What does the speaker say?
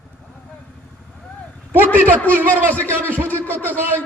প্রতিটা কুচবিহারবাসীকে আমি সূচিত করতে চাই।